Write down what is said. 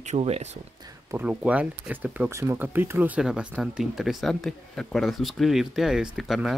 Beso. Por lo cual, este próximo capítulo será bastante interesante. Recuerda suscribirte a este canal.